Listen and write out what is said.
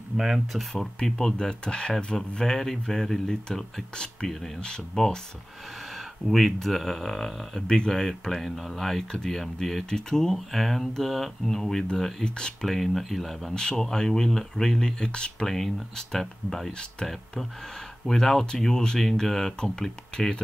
Meant for people that have very, very little experience, both with a big airplane like the MD-82 and with the Xplane 11. So I will really explain step by step without using complicated